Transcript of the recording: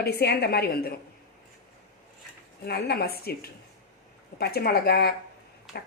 அப்படி சேர்ந்த மாதிரி வந்துடும். நல்லா மசிச்சு விட்டுருங்க. பச்சை மிளகா.